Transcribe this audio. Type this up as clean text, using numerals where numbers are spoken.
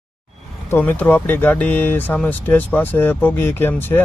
તો મિત્રો, આપણી ગાડી સામે સ્ટેજ પાસે પોગી કેમ છે.